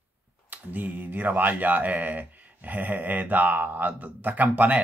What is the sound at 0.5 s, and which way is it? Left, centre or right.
Speech, right.